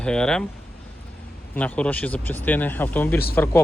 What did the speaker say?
ГРМ на хороші запчастини. Автомобіль з фаркопом.